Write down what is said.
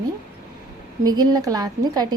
మిగిలిన క్లాత్ని కటింగ్.